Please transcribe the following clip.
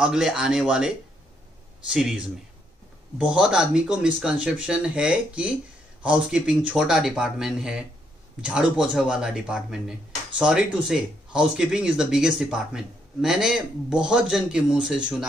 अगले आने वाले सीरीज में। बहुत आदमी को मिसकंसेप्शन है कि हाउसकीपिंग छोटा डिपार्टमेंट है, झाड़ू पोछा वाला डिपार्टमेंट है। Sorry to say, housekeeping is the biggest department. मैंने बहुत जन के मुंह से सुना।